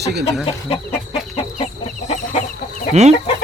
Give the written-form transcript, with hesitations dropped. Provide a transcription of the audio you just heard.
হুম।